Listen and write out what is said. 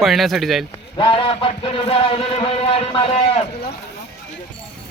पळण्यासाठी जाईल. गाड्या पटकन उभ्या राहिलेले बैलगाडी मालक.